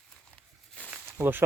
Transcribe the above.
Лоша.